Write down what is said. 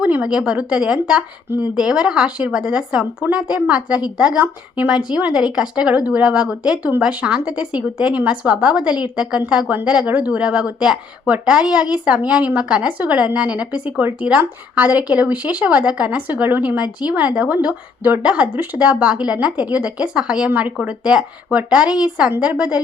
ನಿಮಗೆ ಬರುತ್ತದೆ ಅಂತ ದೇವರ ಆಶೀರ್ವಾದದ ಸಂಪೂರ್ಣತೆ ಮಾತ್ರ ಇದ್ದಾಗ ನಿಮ್ಮ ಜೀವನದಲ್ಲಿ ಕಷ್ಟಗಳು ದೂರವಾಗುತ್ತೆ, ತುಂಬ ಶಾಂತತೆ ಸಿಗುತ್ತೆ, ನಿಮ್ಮ ಸ್ವಭಾವದಲ್ಲಿ ಇರ್ತಕ್ಕಂಥ ಗೊಂದಲಗಳು ದೂರವಾಗುತ್ತೆ. ಒಟ್ಟಾರೆಯಾಗಿ ಸಮಯ ನಿಮ್ಮ ಕನಸುಗಳನ್ನು ನೆನಪಿಸಿಕೊಳ್ತೀರಾ. ಆದರೆ ಕೆಲವು ವಿಶೇಷವಾದ ಕನಸುಗಳು ನಿಮ್ಮ ಜೀವನದ ಒಂದು ದೊಡ್ಡ ಅದೃಷ್ಟದ ಬಾಗಿಲನ್ನು ತೆರೆಯೋದಕ್ಕೆ ಸಹಾಯ ಮಾಡಿಕೊಡುತ್ತೆ. ಒಟ್ಟಾರೆ ಈ ಸಂದರ್ಭದಲ್ಲಿ.